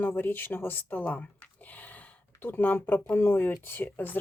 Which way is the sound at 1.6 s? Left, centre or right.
Left.